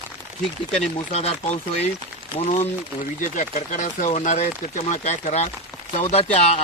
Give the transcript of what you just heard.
ठिकठिकाणी मुसळधार पाऊस होईल, म्हणून विजेच्या कडकडासह होणार आहे. त्याच्यामुळे काय करा, 14 ते